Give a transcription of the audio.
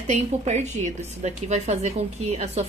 Tempo perdido. Isso daqui vai fazer com que a sua